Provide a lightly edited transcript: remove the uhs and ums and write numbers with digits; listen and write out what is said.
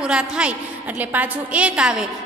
પૂરા થાય એટલે પાછું 1 આવે.